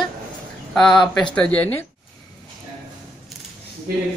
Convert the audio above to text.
Pesta Zenith. Mungkin.